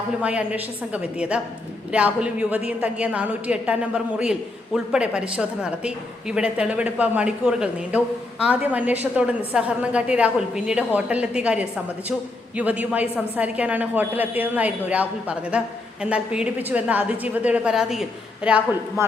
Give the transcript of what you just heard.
രാഹുലുമായി അന്വേഷണ സംഘം എത്തിയത്. രാഹുലും യുവതിയും തങ്ങിയ 408-ാം നമ്പർ മുറിയിൽ ഉൾപ്പെടെ പരിശോധന നടത്തി. ഇവിടെ തെളിവെടുപ്പ് മണിക്കൂറുകൾ നീണ്ടു. ആദ്യം അന്വേഷണത്തോട് നിസ്സഹകരണം കാട്ടിയ രാഹുൽ പിന്നീട് ഹോട്ടലിലെത്തിയ കാര്യം സമ്മതിച്ചു. യുവതിയുമായി സംസാരിക്കാനാണ് ഹോട്ടലിലെത്തിയതെന്നായിരുന്നു രാഹുൽ പറഞ്ഞത്. എന്നാൽ പീഡിപ്പിച്ചുവെന്ന അതിജീവിതയുടെ പരാതിയിൽ രാഹുൽ.